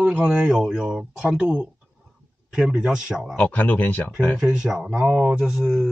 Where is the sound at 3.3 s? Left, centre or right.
Left.